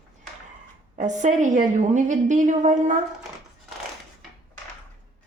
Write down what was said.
Серія Люмі відбілювальна.